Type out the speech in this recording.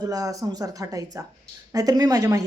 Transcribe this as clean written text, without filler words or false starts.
बाजूला संसार थाटायचा, नाहीतर मी माझ्या माहेरी.